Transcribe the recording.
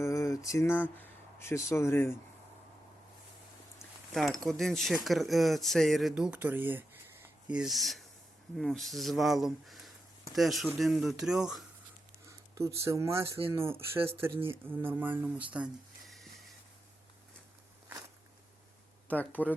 Ціна 600 гривень. Так, один ще цей редуктор є ну, з валом. Теж 1 до 3. Тут все в маслі, но шестерні в нормальному стані. Так, по.